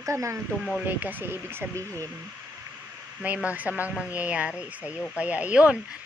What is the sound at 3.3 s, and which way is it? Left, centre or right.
A woman's voice, right.